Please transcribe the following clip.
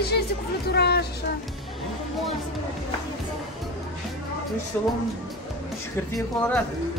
Ce este cu fluturaș, așa, frumoasă. Atunci să luăm și hârtie colorată.